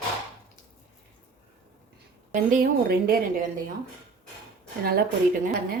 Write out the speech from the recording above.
வெந்தயம் ஒரு ரெண்டே ரெண்டு வெந்தயம். இது நல்லா பொரியட்டுங்க. பாருங்க.